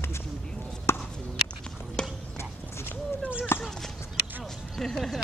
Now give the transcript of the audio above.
Oh no, here it comes. Out.